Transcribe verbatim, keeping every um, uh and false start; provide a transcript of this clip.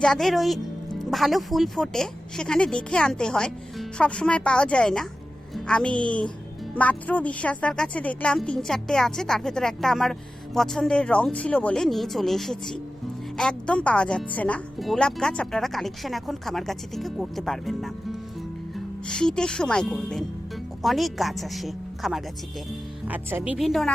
যাদের ওই ভালো ফুল ফোটে সেখানে দেখে আনতে হয়, সব সময় পাওয়া যায় না। আমি মাত্র বিশ্বাসদার কাছে দেখলাম তিন চারটে আছে, তার ভেতরে একটা আমার পছন্দের রং ছিল বলে নিয়ে চলে এসেছি। একদম পাওয়া যাচ্ছে না গোলাপ গাছ। আপনারা কালেকশন এখন খামারগাছি থেকে করতে পারবেন না, শীতের সময় করবেন, অনেক গাছ আসে খামারগাছিতে। আচ্ছা, বিভিন্ন।